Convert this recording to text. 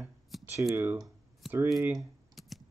2, 3.